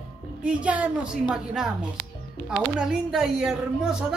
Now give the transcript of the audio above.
Y ya nos imaginamos a una linda y hermosa